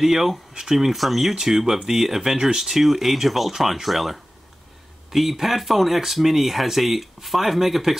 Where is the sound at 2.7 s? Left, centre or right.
Centre.